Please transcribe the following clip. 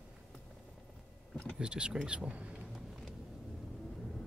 Is disgraceful.